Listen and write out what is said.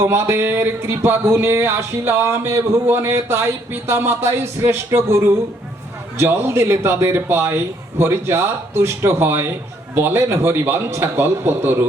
তোমাদের কৃপা গুণে আসিলাম এ ভুবনে, তাই পিতা মাতাই শ্রেষ্ঠ গুরু। জল দিলে তাদের পায় হরিচাঁদ তুষ্ট হয়, বলেন হরিবাঞ্ছা কল্পতরু।